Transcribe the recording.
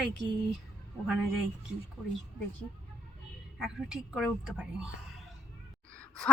কি ওখানে যাই, কি করি দেখি, এখনও ঠিক করে উঠতে পারিনি।